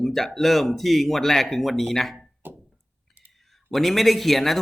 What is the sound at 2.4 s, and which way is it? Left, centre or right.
Music, right.